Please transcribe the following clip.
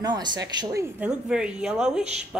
Nice, actually. They look very yellowish, but